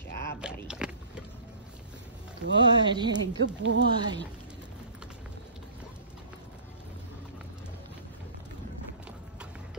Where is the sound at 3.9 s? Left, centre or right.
Centre.